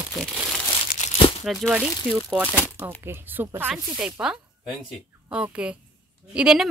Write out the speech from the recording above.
Okay, Rajwadi pure cotton. Okay, super. Fancy டைப்பா? Fancy. Okay, இது என்ன?